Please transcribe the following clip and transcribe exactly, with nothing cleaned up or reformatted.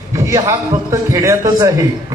ही हाक फक्त खेड्यातच आहे.